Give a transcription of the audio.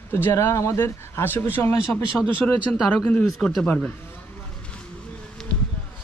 তো যারা আমাদের হাসিখুশি অনলাইন শপের সদস্য রয়েছেন তারাও কিন্তু ইউজ করতে পারবেন।